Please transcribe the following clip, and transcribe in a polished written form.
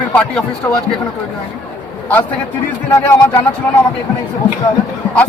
Party অফিসটাও আজকে এখানে তৈরি হয়নি। আজ থেকে 30 দিন আগে আমার জানা ছিল না আমাকে এখানে এসে বসতে হবে। আজ।